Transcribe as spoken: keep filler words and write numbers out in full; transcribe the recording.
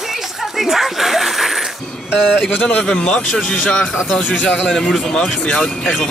Jezus, gaat ding hard. Uh, ik was net nog even bij Max, zoals jullie zagen. Althans, jullie zagen alleen de moeder van Max, maar die houdt echt wel